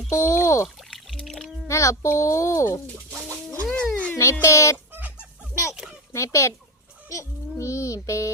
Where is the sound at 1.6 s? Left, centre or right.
Left.